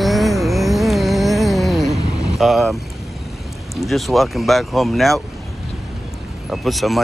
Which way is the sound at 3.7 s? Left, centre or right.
Centre.